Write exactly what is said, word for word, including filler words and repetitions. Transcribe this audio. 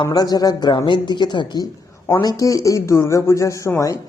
আমরা যারা গ্রামের দিকে থাকি, অনেকেই এই দুর্গাপূজার সময়।